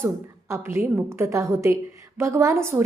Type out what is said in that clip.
आपली मुक्तता होते. भगवान सूर्य.